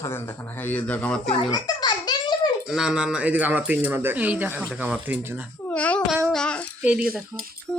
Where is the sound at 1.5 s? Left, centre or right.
Left.